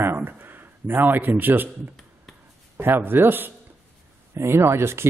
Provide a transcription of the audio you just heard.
Now I can just have this, and I just keep